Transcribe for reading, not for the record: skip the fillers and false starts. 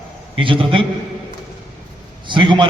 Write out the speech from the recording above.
ഈ ചിത്രത്തിൽ ശ്രീകുമാർ.